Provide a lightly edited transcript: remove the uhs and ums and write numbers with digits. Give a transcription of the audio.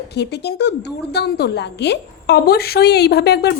খেতে কিন্তু দুর্দান্ত লাগে। অবশ্যই এইভাবে একবার।